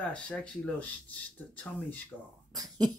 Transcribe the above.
That sexy little tummy scar.